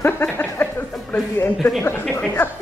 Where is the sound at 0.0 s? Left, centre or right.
Left.